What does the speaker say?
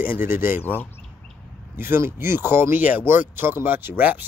The end of the day, bro. You feel me? You call me at work talking about your rap.